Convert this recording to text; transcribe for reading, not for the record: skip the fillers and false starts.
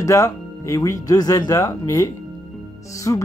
Zelda, et oui, de Zelda, mais sous.